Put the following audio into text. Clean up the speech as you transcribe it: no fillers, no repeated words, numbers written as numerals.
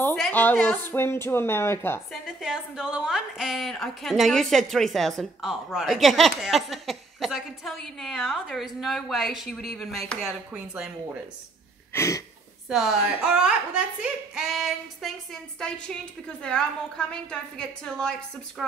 I will swim to America. Send a $1,000 one, and I can. No, you said 3,000. Oh, right, 3,000. Because I can tell you now, there is no way she would even make it out of Queensland waters. So, all right, well, that's it. And thanks, and stay tuned because there are more coming. Don't forget to like, subscribe.